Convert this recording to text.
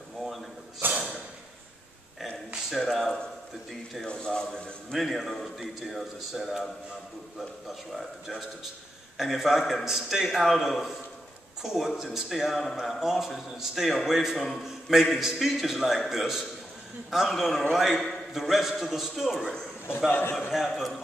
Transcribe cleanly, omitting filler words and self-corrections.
The morning of the 2nd, and set out the details of it, and many of those details are set out in my book, Bus Ride to Justice. And if I can stay out of courts and stay out of my office and stay away from making speeches like this, I'm going to write the rest of the story about what happened.